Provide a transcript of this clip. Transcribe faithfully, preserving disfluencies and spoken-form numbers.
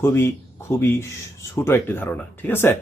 খুবই খুবই ছোট একটি ধারণা, ঠিক আছে?